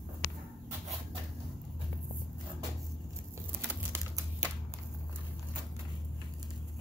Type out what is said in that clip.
(no speech)